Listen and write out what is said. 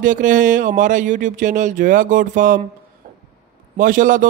देख रहे हैं हमारा YouTube channel Joya goat farm. माशाल्लाह।